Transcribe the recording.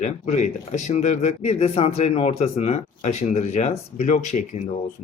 Burayı da aşındırdık. Bir de santralin ortasını aşındıracağız. Blok şeklinde olsun.